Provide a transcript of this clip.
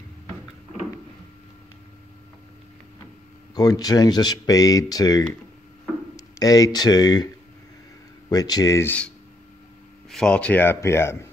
Going to change the speed to A2, which is 40 RPM.